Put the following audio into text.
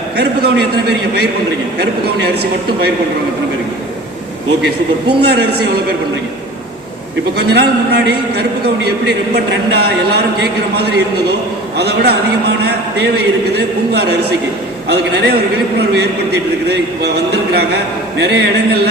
கருப்பு கவுனி எத்தனை பேர் இங்கே பயிர் பண்ணுறீங்க? கருப்பு கவுனி அரிசி மட்டும் பயிர் பண்ணுறவங்க எத்தனை பேர்? Okay, super. பூங்கார் அரிசி எவ்வளோ பேர் பண்ணுறீங்க? இப்போ கொஞ்ச நாள் முன்னாடி கருப்பு கவுனி எப்படி ரொம்ப ட்ரெண்டாக எல்லாரும் கேட்குற மாதிரி இருந்ததோ அதை விட அதிகமான தேவை இருக்குது பூங்கார் அரிசிக்கு. அதுக்கு நிறைய ஒரு விழிப்புணர்வு ஏற்படுத்திட்டு இருக்குது. இப்போ வந்திருக்கிறாங்க நிறைய இடங்கள்ல.